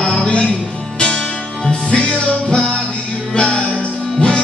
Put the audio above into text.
And feel by your eyes.